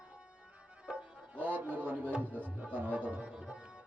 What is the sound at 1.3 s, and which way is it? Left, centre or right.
Speech, right.